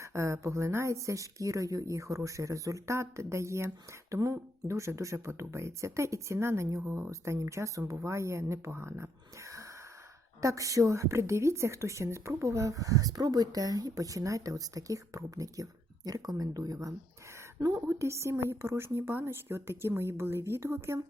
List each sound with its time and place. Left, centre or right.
0.0 s a woman's voice: right
17.7 s speech: right